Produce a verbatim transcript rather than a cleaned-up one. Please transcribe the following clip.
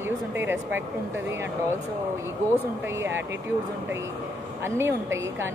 ఉంటాయి, రెస్పెక్ట్ ఉంటుంది, and also egos ఉంటాయి, యాటిట్యూడ్స్ ఉంటాయి, అన్నీ ఉంటాయి. కానీ.